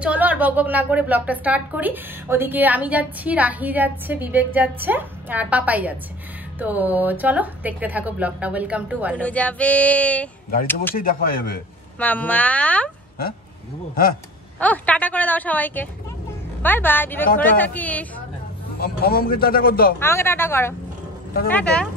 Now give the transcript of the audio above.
চলো আর বকবক না করে ব্লগটা স্টার্ট করি। ওদিকে আমি যাচ্ছি, রাহি যাচ্ছে, বিবেক যাচ্ছে আর পাপাই যাচ্ছে। তো চলো দেখতে থাকো ব্লগটা। Welcome to world. যাবে গাড়িতে বসেই দেখা হয়ে যাবে। মাম্মা। হ্যাঁ হ্যাঁ, ও টাটা করে দাও সবাইকে। Bye bye. বিবেক ধরে থাকিস। মামাকে টাটা করে দাও। আমাকে টাটা করো। টাটা।